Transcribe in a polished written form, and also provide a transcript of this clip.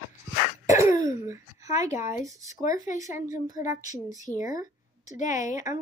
Hi guys, Squareface Engine Productions here. Today I'm